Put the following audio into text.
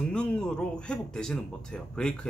성능으로 회복되지는 못해요. 브레이크.